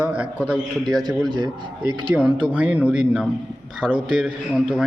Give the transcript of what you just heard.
এক কথা উত্তর দেওয়া আছে, বলছে একটি অন্তর্বাহিনী নদীর নাম। ভারতের অন্তর্বাহিনী।